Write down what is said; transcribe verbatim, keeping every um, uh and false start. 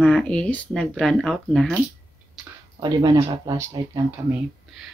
Nga is, nag-run out na. O, di ba naka-flashlight lang kami.